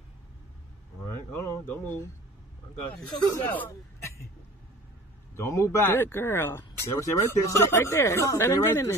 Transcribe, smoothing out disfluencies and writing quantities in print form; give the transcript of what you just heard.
All right, hold on. Don't move. I got you. Don't move back. Good girl. Stay right there. Stay right there. Let him get in there.